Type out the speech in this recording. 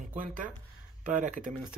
En cuenta para que también ustedes